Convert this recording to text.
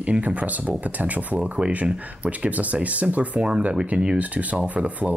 Incompressible potential flow equation, which gives us a simpler form that we can use to solve for the flow.